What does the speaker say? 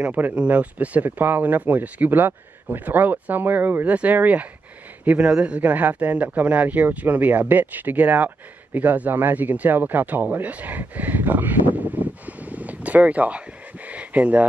We don't put it in no specific pile or nothing. We just scoop it up and we throw it somewhere over this area. Even though this is going to have to end up coming out of here, which is going to be a bitch to get out, because as you can tell, look how tall it is. It's very tall. And